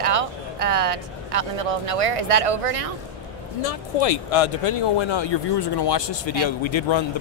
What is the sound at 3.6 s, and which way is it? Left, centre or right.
Speech, left.